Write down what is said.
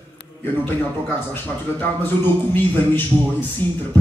Eu não tenho autocarros às 4 da tarde, mas eu dou comida em Lisboa, em Sintra.